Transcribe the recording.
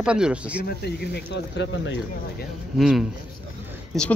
Propanda yuribsiz. 20 ta 22 ta hozir propandan yuribmiz aka. Nechi pul?